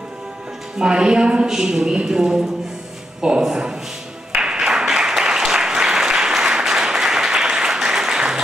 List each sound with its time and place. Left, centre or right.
0.7 s a woman's voice: centre
4.3 s applause: centre